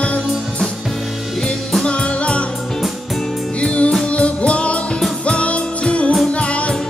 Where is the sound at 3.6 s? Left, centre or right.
Left.